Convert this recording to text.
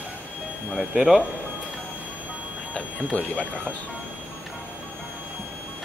Maletero. Está bien, puedes llevar cajas.